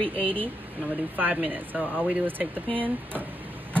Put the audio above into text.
380, and I'm gonna do 5 minutes. So all we do is take the pin.